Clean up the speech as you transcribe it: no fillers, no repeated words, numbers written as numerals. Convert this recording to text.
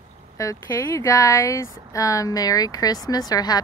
Okay, you guys, Merry Christmas or Happy